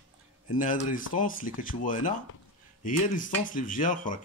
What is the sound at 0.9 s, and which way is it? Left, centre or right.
Speech, left.